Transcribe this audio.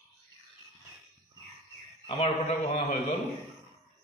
আমাৰ ৰূপান্তৰক ভঙা হৈ গ'ল।